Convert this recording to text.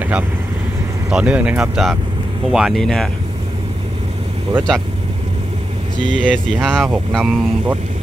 นะครับ ต่อเนื่องนะครับจากเมื่อวานนี้นะฮะ รถจักร GA 4556นำรถ